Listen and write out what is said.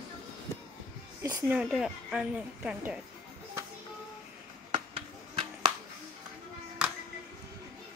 It's not the unattended.